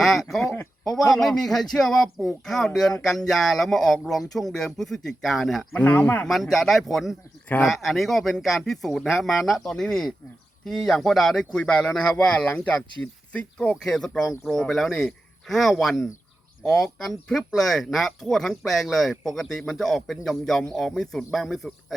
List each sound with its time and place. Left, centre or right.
0.0 s a sound: centre
0.4 s speech: left
0.9 s speech: centre
5.7 s speech: left
6.2 s speech: centre
13.8 s speech: centre